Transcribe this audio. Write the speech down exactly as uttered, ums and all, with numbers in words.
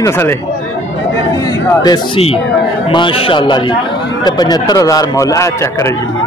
नस्ल है? देसी, माशाअल्लाह जी। ते पचहत्तर हज़ार मुल है, चेक करो जी।